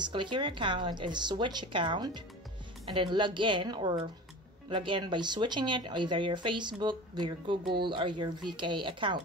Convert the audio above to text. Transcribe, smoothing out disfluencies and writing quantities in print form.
Click your account and switch account, and then log in, or log in by switching it, either your Facebook, your Google, or your VK account.